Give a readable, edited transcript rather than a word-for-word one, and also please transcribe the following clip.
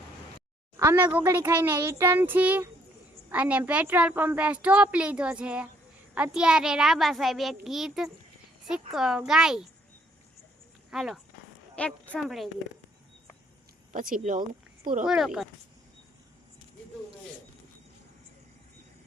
અમે ગોગડી ખાઈને રિટર્ન છીએ અને પેટ્રોલ પંપે સ્ટોપ લીધો છે. અત્યારે રાબા સાહેબ એક ગીત ગાય. હાલો, એક સંભળાઈ ગયું. પછી બ્લોગ પૂરો કરીએ. પૂરો કર.